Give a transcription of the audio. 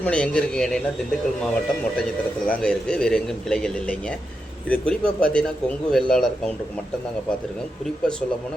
எங்கே இருக்குங்க கேட்டிங்கன்னா திண்டுக்கல் மாவட்டம் ஒட்டன்சத்திரத்தில் தாங்க இருக்குது. வேறு எங்கும் கிளைகள் இல்லைங்க. இது குறிப்பாக பார்த்தீங்கன்னா கொங்கு வெள்ளாளர் கவுண்டருக்கு மட்டும்தாங்க பார்த்துருக்கோம். குறிப்பாக சொல்ல போனால்.